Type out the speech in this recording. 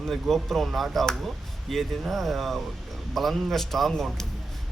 గోపురం నాటావు ఏదైనా బలంగా స్ట్రాంగ్గా ఉంటుంది.